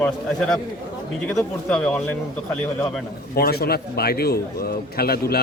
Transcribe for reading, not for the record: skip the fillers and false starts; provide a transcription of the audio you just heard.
এছাড়া নিজেকে তো পড়তে হবে, অনলাইন তো খালি হলে হবে না। পড়াশোনার বাইরেও খেলাধুলা।